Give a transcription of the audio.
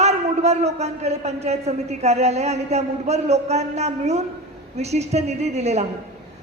फार मुठभर लोकांकडे पंचायत समिती कार्यालय आणि त्या मुठभर लोकांना मिळून विशिष्ट निधी दिलेला आहे.